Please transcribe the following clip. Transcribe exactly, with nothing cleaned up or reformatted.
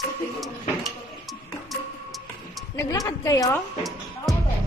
Naglakad kayo?